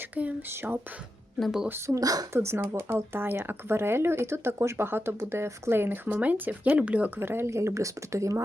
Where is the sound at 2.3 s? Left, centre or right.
Right.